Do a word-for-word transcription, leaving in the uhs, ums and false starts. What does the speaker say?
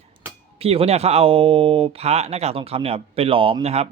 พี่คนเนี้ยเขาเอาพระหน้ากากทองคำเนี่ยไปหลอมนะครับ